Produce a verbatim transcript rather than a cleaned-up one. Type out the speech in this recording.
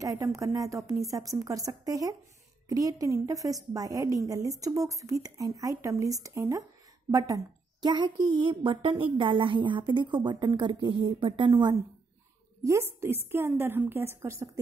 Item करना है तो अपने हिसाब से हम कर सकते हैं। Create an interface by adding a list box with an item list and a button. क्या है कि ये बटन एक डाला है यहाँ पे, देखो बटन करके है, button one, yes. तो इसके अंदर हम क्या कर सकते।